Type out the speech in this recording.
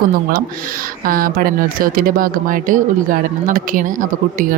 കുന്നംകുളം പഠനോത്സവത്തിന്റെ ഭാഗമായിട്ട് ഉദ്ഘാടനം നടക്കുകയാണ്. അപ്പോൾ കുട്ടികൾ.